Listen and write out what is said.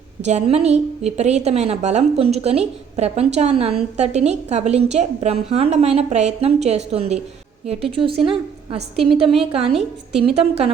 Germany విపరీతమైన బలం పుంజుకుని ప్రపంచాన్నంతటినీ కబళించే బ్రహ్మాండమైన ప్రయత్నం చేస్తోంది. ఎటు చూసినా అస్థిమితమే కాని స్థిమితం.